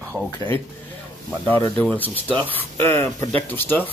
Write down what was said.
Okay. My daughter doing some stuff, productive stuff.